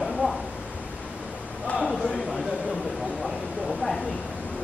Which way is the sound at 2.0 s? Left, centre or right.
Centre.